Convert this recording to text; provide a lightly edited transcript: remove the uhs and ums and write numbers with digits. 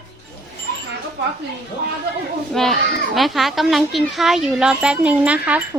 แม่ค้ากำลังกินข้าวอยู่รอแป๊บหนึ่งนะคะ